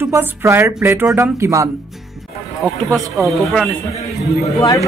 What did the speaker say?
Octopus ফ্ৰাইৰ প্লেটৰ দাম কিমান? অক্টোপাছ ক'ৰ পৰা আনিছে? গোৱাৰ।